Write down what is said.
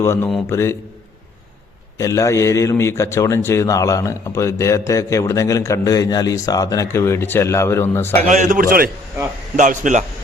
വന്നു. മൂപ്പര് എല്ലാ ഏരിയയിലും ഈ കച്ചവടം ചെയ്യുന്ന ആളാണ്. അപ്പോൾ ഇദ്ദേഹത്തെയൊക്കെ എവിടെന്നെങ്കിലും കണ്ടു കഴിഞ്ഞാൽ ഈ സാധനമൊക്കെ മേടിച്ച് എല്ലാവരും ഒന്ന് ഇത് പിടിച്ചോളി. എന്താ ബിസ്മില്ലാ.